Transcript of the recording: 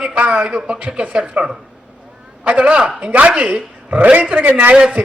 ಇದು ಪಕ್ಷಕ್ಕೆ ಸೇರಿಸ್ಕೊಂಡ್ರು, ಆಯ್ತಲ್ಲ. ಹಿಂಗಾಗಿ ರೈತರಿಗೆ ನ್ಯಾಯ.